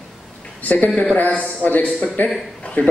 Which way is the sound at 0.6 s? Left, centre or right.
Left.